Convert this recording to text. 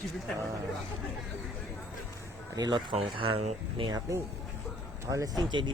อันนี้รถของทางนี่ครับ นี่ Toy Racing JD.